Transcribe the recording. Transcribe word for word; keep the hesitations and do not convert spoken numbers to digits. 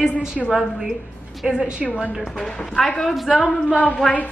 Isn't she lovely? Isn't she wonderful? I go dumb with my white